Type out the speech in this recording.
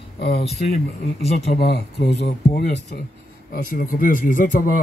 Svim žrtvama kroz povijest, širokobriješkim žrtvama.